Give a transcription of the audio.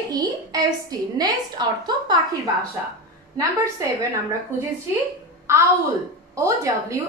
NEST, nest অর্থ পাখির বাসা। নাম্বার 7 আমরা খুঁজেছি আউল, OWL।